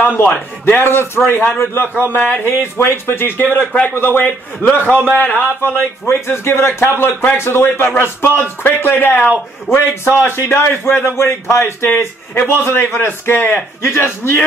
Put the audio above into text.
Somewhat. Down to the 300, look on man, here's Wiggs, but she's given a crack with the whip. Look on man, half a length. Wiggs has given a couple of cracks with the whip, but responds quickly now. Wiggs, oh, she knows where the winning post is. It wasn't even a scare. You just knew.